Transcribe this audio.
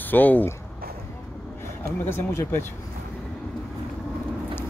So. A mí me crece mucho el pecho.